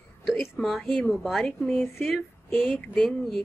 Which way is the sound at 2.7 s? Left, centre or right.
Centre.